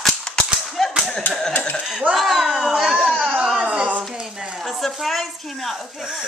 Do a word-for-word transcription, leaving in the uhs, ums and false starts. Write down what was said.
Wow! Wow. Surprises came out. The surprise came out. Okay.